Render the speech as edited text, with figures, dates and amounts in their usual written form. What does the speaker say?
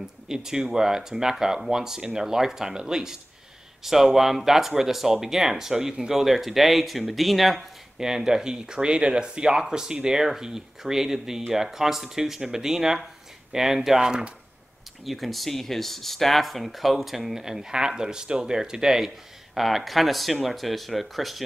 To Mecca once in their lifetime at least. So that's where this all began. So you can go there today to Medina, and he created a theocracy there. He created the Constitution of Medina, and you can see his staff and coat and hat that are still there today, kind of similar to sort of Christian.